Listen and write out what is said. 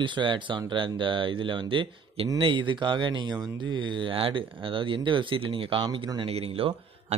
Show ads ஆன்ற அந்த இதில் வந்து என்ன இதுக்காக நீங்கள் வந்து ஆடு, அதாவது எந்த வெப்சைட்டில் நீங்கள் காமிக்கணும்னு நினைக்கிறீங்களோ.